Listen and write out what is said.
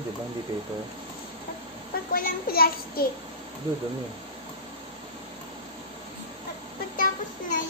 Di ba? Hindi paper. Pag walang plastic. Dudumi. Pagtapos na.